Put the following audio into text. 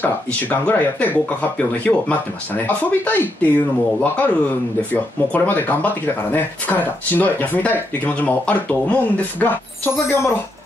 から1週間ぐらいやって合格発表の日を待ってましたね。遊びたいっていうのもわかるんですよ。もうこれまで頑張ってきたからね、疲れた、しんどい、休みたいっていう気持ちもあると思うんですが、ちょっとだけ頑張ろう。